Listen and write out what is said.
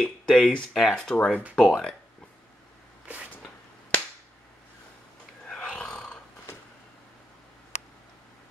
8 days after I bought it.